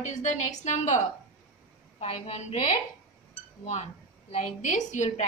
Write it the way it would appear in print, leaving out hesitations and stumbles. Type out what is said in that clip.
What is the next number? 501. Like this you will